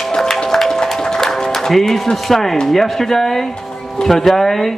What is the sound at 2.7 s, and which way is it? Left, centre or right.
A man's voice, centre.